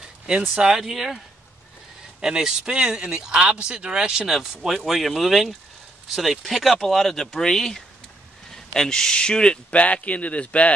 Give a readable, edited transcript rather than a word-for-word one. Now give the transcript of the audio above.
Inside here, and they spin in the opposite direction of where you're moving, so they pick up a lot of debris and shoot it back into this bag.